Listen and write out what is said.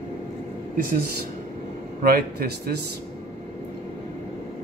This is right testis.